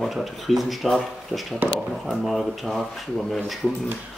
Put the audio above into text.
Heute hat der Krisenstab der Stadt auch noch einmal getagt, über mehrere Stunden.